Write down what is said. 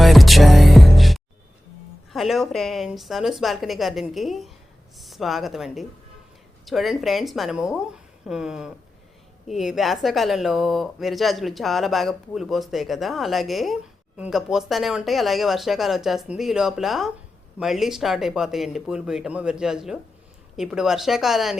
To change. Hello friends, Anu's balcony గార్డెన్కి స్వాగతం అండి. చూడండి ఫ్రెండ్స్, మనము ఈ వేసవకాలంలో విరజాజులు చాలా బాగా పూలు పోస్తాయి కదా, అలాగే ఇంకా పోస్తూనే ఉంటాయి. అలాగే వర్షాకాలం వచ్చేస్తుంది, ఈ లోపల మళ్ళీ స్టార్ట్ అయిపోతాయండి పూలు పోయటము విరజాజులు. ఇప్పుడు వర్షాకాలానికి.